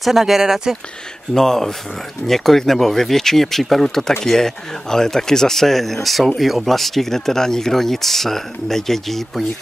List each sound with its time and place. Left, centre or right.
0.0 s speech: centre
1.3 s speech: centre